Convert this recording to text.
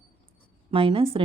Minus.